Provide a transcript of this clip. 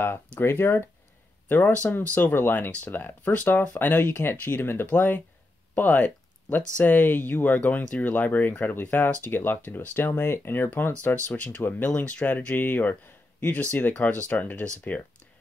graveyard, there are some silver linings to that. First off, I know you can't cheat him into play, but let's say you are going through your library incredibly fast, you get locked into a stalemate, and your opponent starts switching to a milling strategy, or you just see that cards are starting to disappear.